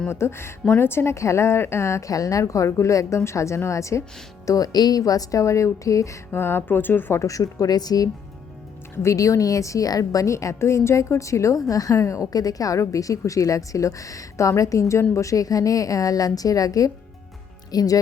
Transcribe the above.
মতো মনে হচ্ছে না, খেলনার ঘরগুলো একদম সাজানো আছে। তো এই ওয়াচ টাওয়ারে উঠে প্রচুর ফটোশ্যুট করেছি, ভিডিও নিয়েছি। আর বানি এত এনজয় করছিল, ওকে দেখে আরও বেশি খুশি লাগছিল। তো আমরা তিনজন বসে এখানে লাঞ্চের আগে এনজয়।